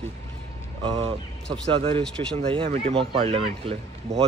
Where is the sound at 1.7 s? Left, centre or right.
Centre.